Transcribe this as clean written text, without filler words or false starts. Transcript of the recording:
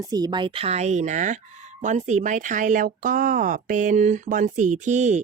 สีใบไทยนะ บอนสีใบไทยแล้วก็เป็นบอนสีที่